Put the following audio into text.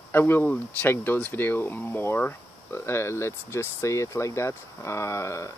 I will check those videos more. Let's just say it like that.